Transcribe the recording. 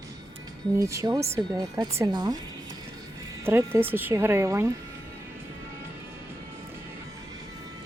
Нічого собі, яка ціна? 3000 гривень.